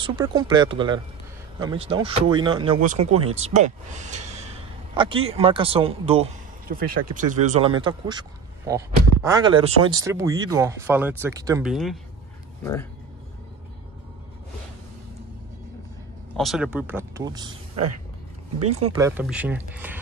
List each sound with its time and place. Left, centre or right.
0.0 s speech: centre
6.7 s speech: right; by 12.0 s centre
16.3 s speech: centre
18.6 s speech: right